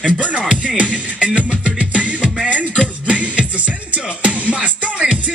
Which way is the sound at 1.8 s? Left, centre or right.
Right.